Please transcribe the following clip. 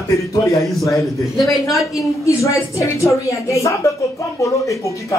Territoire ya Israël te. They were not in Israel's territory again. Nzambe kopambolo ekoki.